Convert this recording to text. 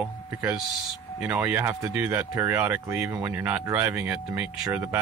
because you know you have to do that periodically even when you're not driving it to make sure the